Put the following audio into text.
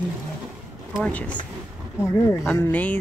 Gorgeous. Oh, there he is. Amazing.